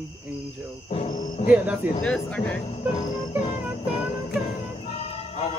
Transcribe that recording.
Angel. Yeah, that's it. Yes, okay. Oh.